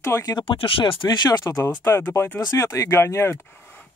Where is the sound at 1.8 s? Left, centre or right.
Left.